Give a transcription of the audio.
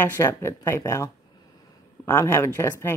Cash App at PayPal. I'm having chest pain.